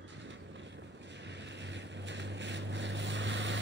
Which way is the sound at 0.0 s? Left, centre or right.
Right.